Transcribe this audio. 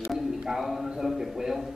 Significado no es solo que puede.